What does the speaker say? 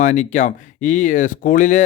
അനുമാനിക്കാം. ഈ സ്കൂളിലെ.